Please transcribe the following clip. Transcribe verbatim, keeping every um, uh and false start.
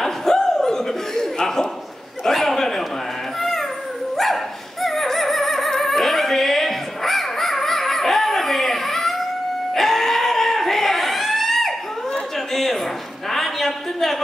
アホ、誰がアホやねんお前。エルフィーエルフィーエルフィーじゃねえわ。何やってんだよ。